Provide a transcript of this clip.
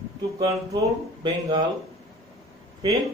To control Bengal, when